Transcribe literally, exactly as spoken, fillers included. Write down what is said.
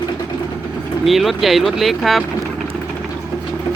มีรถใหญ่รถเล็กครับ